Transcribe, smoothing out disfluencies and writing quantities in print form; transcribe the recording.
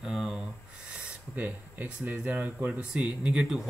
Okay, x less than or equal to c negative.